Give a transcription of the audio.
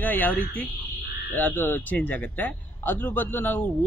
ಯಾವ ರೀತಿ ಅದು ಚೇಂಜ್ ಆಗುತ್ತೆ. ಅದ್ರ ಬದಲು ನಾವು.